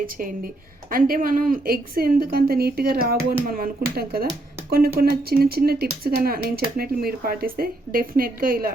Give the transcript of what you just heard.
చేయండి. అంటే మనం ఎగ్స్ ఎందుకు అంత నీట్గా రావు అని మనం అనుకుంటాం కదా, కొన్ని కొన్ని చిన్న చిన్న టిప్స్ కన్నా నేను చెప్పినట్లు మీరు పాటిస్తే డెఫినెట్గా ఇలా.